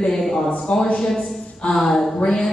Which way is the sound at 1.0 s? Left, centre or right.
Centre.